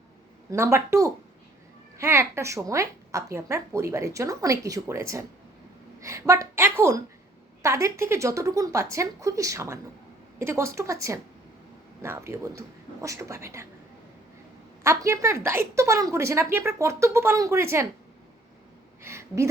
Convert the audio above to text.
Number 2, হ্যাঁ, একটা সময় আপনি আপনার পরিবারের জন্য অনেক কিছু করেছেন, বাট এখন তাদের থেকে যতটুকুন পাচ্ছেন খুবই সামান্য। এতে কষ্ট পাচ্ছেন না প্রিয় বন্ধু, কষ্ট পাবে না। আপনি আপনার দায়িত্ব পালন করেছেন, আপনি আপনার কর্তব্য পালন করেছেন।